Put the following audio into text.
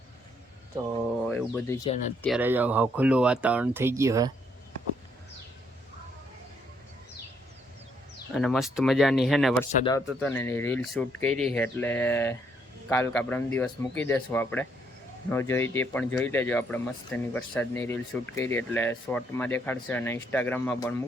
તો એવું બધું છે ને અત્યારે જ હાવ ખુલ્લું વાતાવરણ થઈ ગયું છે અને મસ્ત મજાની છે ને વરસાદ આવતો હતો ને એની રીલ શૂટ કરી છે, એટલે કાલ કા પરમ દિવસ મૂકી દેશું આપણે. ન જોઈ તે પણ જોઈ લેજો. આપણે મસ્તની વરસાદની રીલ શૂટ કરી એટલે શોર્ટમાં દેખાડશે અને ઇન્સ્ટાગ્રામમાં પણ.